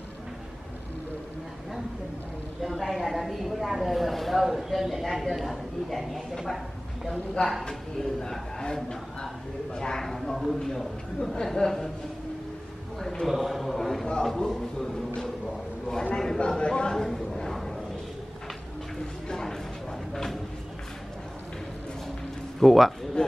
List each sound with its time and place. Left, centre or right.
2.8 s a woman's voice: centre
7.6 s speech: centre
10.0 s a woman's voice: centre
13.0 s a woman's voice: centre
14.2 s a sound: centre
16.3 s speech: centre
16.9 s a sound: centre
19.2 s a sound: centre
22.6 s a woman's voice: centre
23.2 s speech: centre